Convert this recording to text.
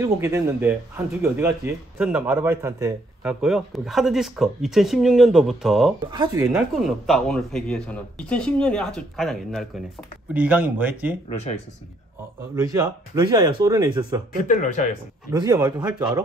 7개 됐는데 한 2개 어디 갔지? 전남 아르바이트한테 갔고요. 하드디스크 2016년도부터 아주 옛날 거는 없다. 오늘 폐기에서는 2010년이 아주 가장 옛날 거네. 우리 이강인 뭐 했지? 러시아에 있었습니다. 러시아? 러시아야 소련에 있었어. 그때는 러시아였습니다. 러시아 말 좀 할 줄 알아?